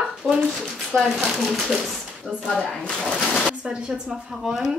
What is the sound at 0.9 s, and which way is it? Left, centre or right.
Speech, centre.